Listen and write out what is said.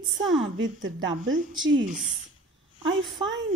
Pizza with double cheese. I find.